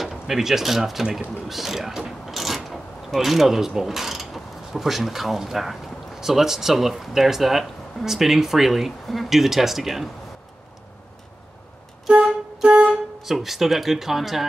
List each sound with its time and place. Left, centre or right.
0.0 s speech: centre
1.5 s mechanisms: centre
12.1 s music: centre
12.9 s speech: centre